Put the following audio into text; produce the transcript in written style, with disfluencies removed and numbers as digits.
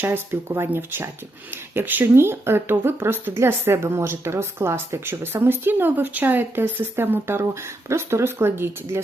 Спілкування в чаті. Якщо ні, то ви просто для себе можете розкласти, якщо ви самостійно вивчаєте систему Таро, просто розкладіть для